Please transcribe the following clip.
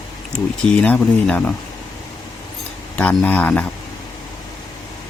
ดูอีกทีนะเพื่อนๆนะเนาะ ด้านหน้านะครับ